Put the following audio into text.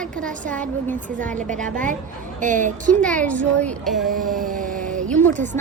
Arkadaşlar, bugün sizlerle beraber Kinder Joy yumurtasını